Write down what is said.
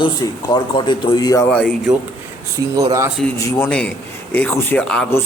কর্কটে তৈরি হওয়া এই যোগ সিংহ রাশির জীবনে 21শে আগস্ট।